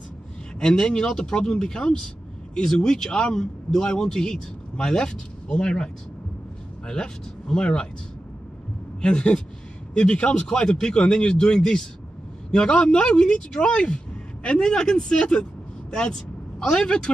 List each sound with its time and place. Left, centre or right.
0.6 s speech: centre
6.9 s speech: left
9.0 s speech: left